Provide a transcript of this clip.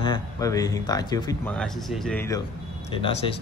Ha, bởi vì hiện tại chưa fix bằng ICCID được thì nó sẽ.